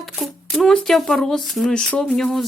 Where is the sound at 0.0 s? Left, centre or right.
Centre.